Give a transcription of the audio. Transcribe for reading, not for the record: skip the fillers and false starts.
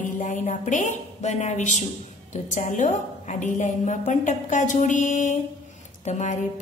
Line આપણે બનાવીશું. તો ચાલો આડી લાઈનમાં પણ ટપકા જોડીએ. તમારે.